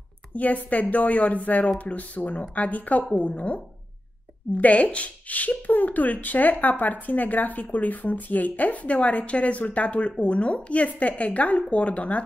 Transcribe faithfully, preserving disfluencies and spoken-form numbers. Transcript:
este doi ori zero plus unu, adică unu. Deci, și punctul C aparține graficului funcției f, deoarece rezultatul unu este egal cu ordonata.